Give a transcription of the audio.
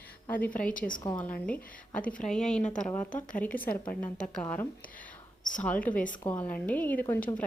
అది ఫ్రై చేసుకోవాలండి. అది ఫ్రై అయిన తర్వాత కర్రీకి సరిపడినంత కారం, సాల్ట్ వేసుకోవాలండి. ఇది కొంచెం ఫ్రై.